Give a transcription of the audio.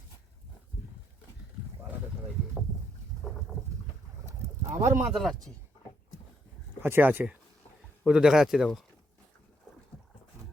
আবার মাছ লাগছে। আছে আছে, ওই তো দেখা যাচ্ছে, দেখো।